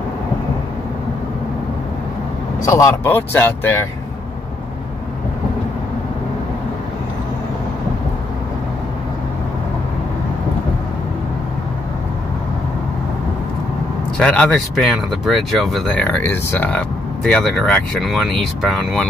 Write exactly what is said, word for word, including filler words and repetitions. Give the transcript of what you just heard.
There's a lot of boats out there. So that other span of the bridge over there is uh, the other direction, one eastbound, one